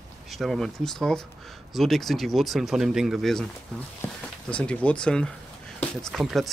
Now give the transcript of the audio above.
Ich stelle mal meinen Fuß drauf. So dick sind die Wurzeln von dem Ding gewesen. Das sind die Wurzeln jetzt komplett.